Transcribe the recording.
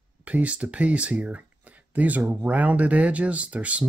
Piece to piece here. These are rounded edges. They're